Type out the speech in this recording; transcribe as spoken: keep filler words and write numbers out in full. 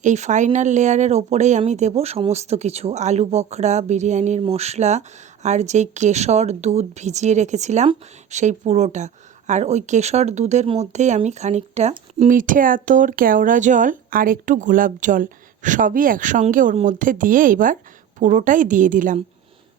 এই ফাইনাল লেয়ারের ওপরেই আমি দেব সমস্ত কিছু, আলু বখরা, বিরিয়ানির মশলা আর যেই কেশর দুধ ভিজিয়ে রেখেছিলাম সেই পুরোটা। আর ওই কেশর দুধের মধ্যেই আমি খানিকটা মিঠে আতর, কেওড়া জল আর একটু গোলাপ জল সবই একসঙ্গে ওর মধ্যে দিয়ে এবার পুরোটাই দিয়ে দিলাম।